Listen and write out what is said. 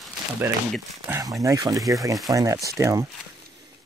I bet I can get my knife under here if I can find that stem.